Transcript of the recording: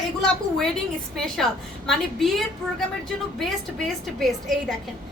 এগুলো আপু wedding special, মানে বিয়ের প্রোগ্রামের জন্য best best best. এই দেখেন।